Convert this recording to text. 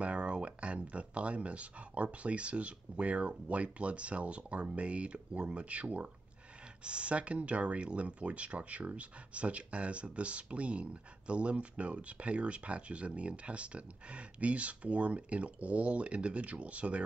Marrow and the thymus are places where white blood cells are made or mature. Secondary lymphoid structures, such as the spleen, the lymph nodes, Peyer's patches in the intestine, these form in all individuals, so they